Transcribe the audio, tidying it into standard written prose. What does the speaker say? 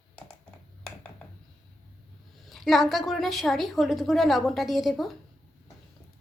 লঙ্কা গুঁড়ো না, সরি, হলুদ গুঁড়ো, লবণটা দিয়ে দেবো।